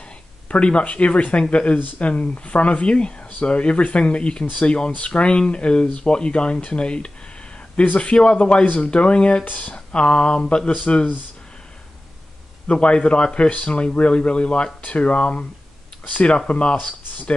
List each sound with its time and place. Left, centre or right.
0.5 s speech: left
9.4 s speech: left
9.9 s speech: left
12.6 s speech: left